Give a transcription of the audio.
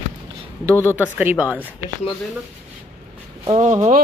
दो दो तस्करी बाज। चश्मा देना। ओहो।